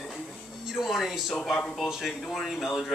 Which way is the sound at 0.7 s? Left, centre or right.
Centre.